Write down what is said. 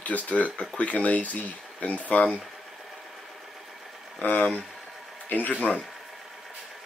Just a quick and easy and fun engine run.